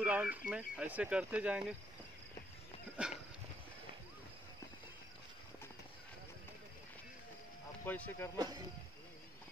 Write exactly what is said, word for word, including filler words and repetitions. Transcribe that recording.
Round में ऐसे करते जाएंगे, आपको ऐसे करना है।